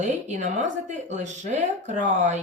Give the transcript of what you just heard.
І намазати лише край.